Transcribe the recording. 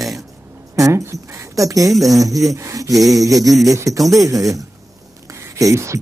Hein, ce papier, ben, j'ai dû le laisser tomber. J'ai eu si